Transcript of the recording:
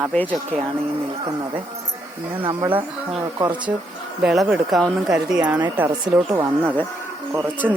കാബേജൊക്കെയാണ് ഈ നിൽക്കുന്നത്. പിന്നെ നമ്മൾ കുറച്ച് വിളവെടുക്കാമെന്നും കരുതിയാണ് ടെറസിലോട്ട് വന്നത്. കുറച്ച്.